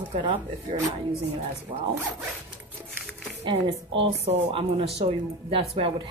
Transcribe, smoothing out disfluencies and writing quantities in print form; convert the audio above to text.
Hook it up if you're not using it as well. And it's also, I'm going to show you, that's where I would